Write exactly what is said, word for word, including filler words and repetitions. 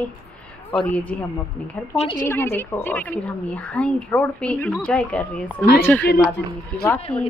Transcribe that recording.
और ये जी हम अपने घर पहुंच गए हैं देखो, और फिर हम यहाँ ही रोड पे इंजॉय कर रहे हैं। उसके बाद हमने की वॉकिंग।